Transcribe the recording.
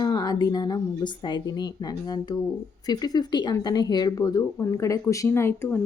ಆ ದಿನಾನ ಮುಗಿಸ್ತಾ ಇದ್ದೀನಿ. ನನಗಂತೂ 50-50 ಅಂತಲೇ ಹೇಳ್ಬೋದು. ಒಂದು ಕಡೆ ಖುಷಿನಾಯಿತು, ಒಂದು.